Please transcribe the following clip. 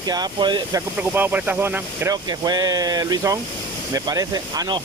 Que se ha preocupado por esta zona, creo que fue Luisón, me parece. Ah, no.